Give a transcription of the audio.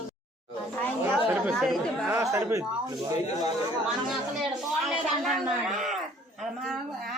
సరిపోయింది. మనం అసలు ఈడ చూడలేదు అంటున్నాడు.